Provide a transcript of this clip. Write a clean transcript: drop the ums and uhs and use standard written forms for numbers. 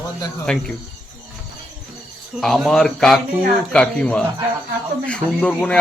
Thank you. আমার কাকু কাকিমা সুন্দরবনে।